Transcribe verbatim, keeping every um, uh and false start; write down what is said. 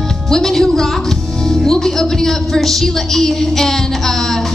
Women Who Rock. We'll be opening up for Sheila E. and uh,